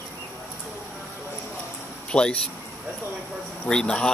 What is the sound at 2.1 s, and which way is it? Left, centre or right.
Speech, left.